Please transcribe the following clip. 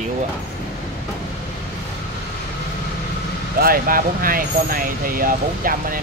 Rồi 342 con này thì 400 anh em.